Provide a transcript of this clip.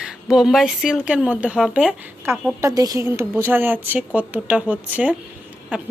বোম্বাই সিল্কের মধ্যে হবে। কাপড়টা দেখে কিন্তু বোঝা যাচ্ছে কতটা হচ্ছে।